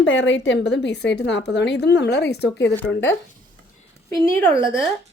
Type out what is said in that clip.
Pair rate 80-ഉം piece rate 40-ഉമാണ്. ഇതും നമ്മൾ restock ചെയ്തിട്ടുണ്ട്. പിന്നീടുള്ളത്